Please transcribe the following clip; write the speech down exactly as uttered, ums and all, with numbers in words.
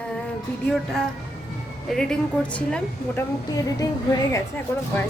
ভিডিওটা এডিটিং করছিলাম, মোটামুটি এডিটিং হয়ে গেছে, এখনও ভয়েস।